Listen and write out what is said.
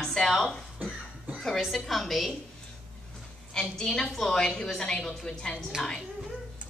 Myself, Carissa Cumby, and Dina Floyd, who was unable to attend tonight.